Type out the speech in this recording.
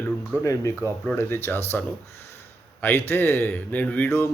ఎల్లుండిలో నేను మీకు అప్లోడ్ అయితే చేస్తాను. అయితే నేను వీడియో.